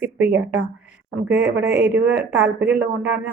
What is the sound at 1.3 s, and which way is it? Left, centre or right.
Speech, right.